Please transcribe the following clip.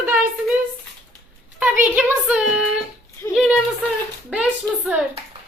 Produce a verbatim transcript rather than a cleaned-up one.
Dersiniz? Tabii ki mısır. Yine mısır. Beş mısır.